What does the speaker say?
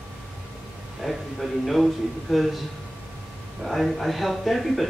Everybody knows me because I helped everybody.